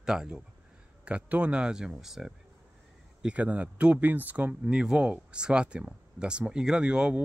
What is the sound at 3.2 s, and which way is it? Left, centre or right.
Speech, centre.